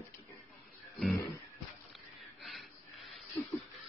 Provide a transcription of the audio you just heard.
うん。